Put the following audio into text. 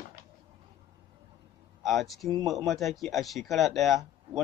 A cikin mataki a shekara ɗaya.